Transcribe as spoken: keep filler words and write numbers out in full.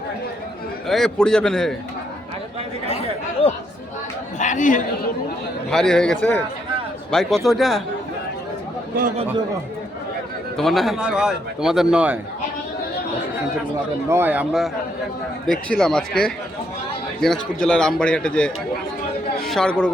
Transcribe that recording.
এই পড়ে যাবেন হে, ভারী হয়ে গেছে। ভাই, কত এটা তোমার? না, তোমাদের নয়, দর্শক শুনছেন, ওনাদের নয়। আমরা দেখছিলাম আজকে দিনাজপুর জেলার আমবাড়িহাটে যে ষাড় গরু।